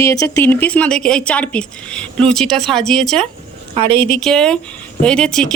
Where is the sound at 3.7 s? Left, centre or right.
Right.